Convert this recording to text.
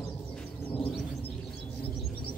(no speech)